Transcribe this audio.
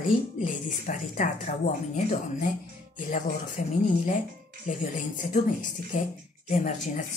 Le disparità tra uomini e donne, il lavoro femminile, le violenze domestiche, l'emarginazione.